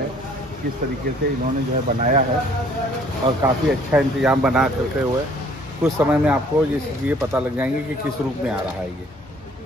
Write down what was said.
किस तरीके से इन्होंने जो है बनाया है और काफ़ी अच्छा इंतजाम बना करते हुए कुछ समय में आपको ये चीज़ें पता लग जाएंगी कि किस रूप में आ रहा है ये।